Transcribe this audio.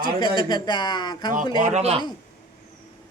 పెద్ద పెద్ద కంకులు ఏరుకొని.